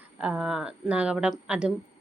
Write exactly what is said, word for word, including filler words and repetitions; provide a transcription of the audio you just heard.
നാഗപടം അതും.